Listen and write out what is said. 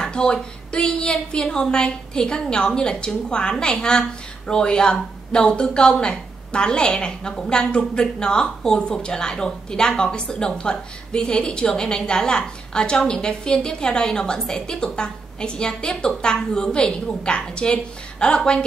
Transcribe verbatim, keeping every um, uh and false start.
Thôi. Tuy nhiên phiên hôm nay thì các nhóm như là chứng khoán này ha, rồi đầu tư công này, bán lẻ này, nó cũng đang rục rịch nó hồi phục trở lại rồi, thì đang có cái sự đồng thuận. Vì thế thị trường em đánh giá là uh, trong những cái phiên tiếp theo đây nó vẫn sẽ tiếp tục tăng anh chị nha, tiếp tục tăng hướng về những cái vùng cản ở trên, đó là quanh.